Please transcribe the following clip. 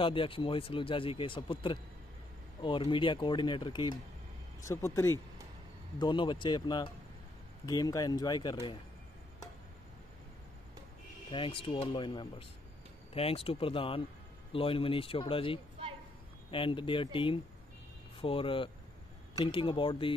अध्यक्ष मोहित सलूजा जी के सपुत्र और मीडिया कोऑर्डिनेटर की सुपुत्री, दोनों बच्चे अपना गेम का एंजॉय कर रहे हैं। Thanks to all lion members, thanks to Pradhan lion Manish Chopra ji and their team for thinking about the.